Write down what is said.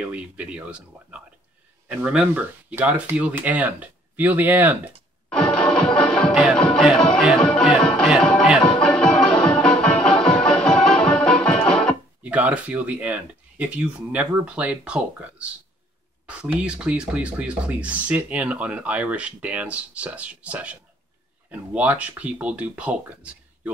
Daily videos and whatnot. And remember, you gotta feel the and. Feel the and. And, and, and, and, and, and. You gotta feel the and. If you've never played polkas, please, please, please, please, please sit in on an Irish dance session and watch people do polkas.